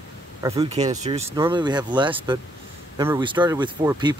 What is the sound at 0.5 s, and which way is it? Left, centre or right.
Speech, right.